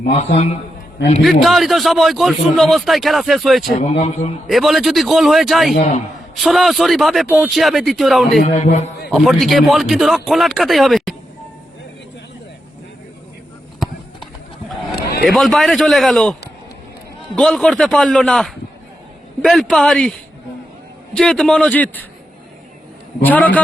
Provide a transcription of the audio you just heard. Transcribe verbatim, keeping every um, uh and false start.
মাসান নির্ধারিত সময় গোল শূন্য অবস্থায় খেলা শেষ হয়েছে। এ বলে যদি গোল হয়ে যায়, সরাসরি ভাবে পৌঁছে যাবে দ্বিতীয় রাউন্ডে। অপরদিকে বল কিন্তু রক্ষণ আটকাতেই হবে। এ বল বাইরে চলে গেল, গোল করতে পারলো না বেলপাহাড়ি। জিৎ মনোজিৎ ঝাড়খণ্ড।